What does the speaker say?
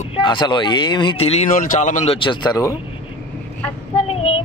అసలు ఏమీ తెలియని వాళ్ళు చాలా మంది వచ్చేస్తారు. అసలు.